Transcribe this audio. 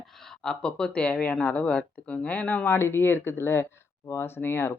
அப்பப்போ தேவையான அளவு அறுத்துக்கோங்க. ஏன்னா மாடியிலேயே இருக்குதுல்ல, வாசனையாக இருக்கும்.